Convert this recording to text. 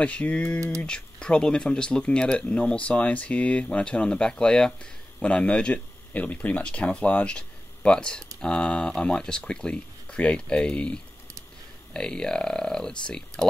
A huge problem if I'm just looking at it normal size here. When I turn on the back layer, when I merge it, it'll be pretty much camouflaged, but I might just quickly create a let's see, a